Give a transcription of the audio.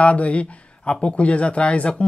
Aí há poucos dias atrás.